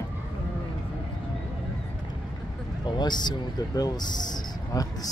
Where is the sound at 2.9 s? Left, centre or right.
Left.